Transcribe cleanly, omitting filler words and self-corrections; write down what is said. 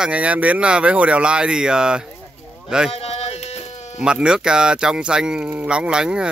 Anh em đến với hồ Đèo Lai thì đây, mặt nước trong xanh lóng lánh.